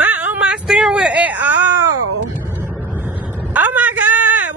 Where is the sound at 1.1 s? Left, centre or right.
Right.